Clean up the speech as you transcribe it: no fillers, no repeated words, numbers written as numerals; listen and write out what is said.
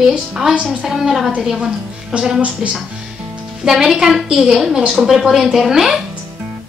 Ay, se me está acabando la batería. Bueno, nos daremos prisa. De American Eagle, me las compré por internet.